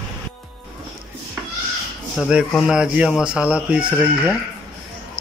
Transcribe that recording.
तो देखो नाजिया मसाला पीस रही है।